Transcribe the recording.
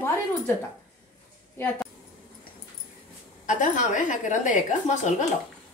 भारी रूच जाता. आतां हांवें हाका रंदयेक मसालो घालो.